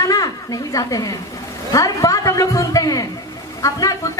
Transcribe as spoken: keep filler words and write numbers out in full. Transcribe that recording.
ना नहीं जाते हैं। हर बात हम लोग सुनते हैं, अपना खुद।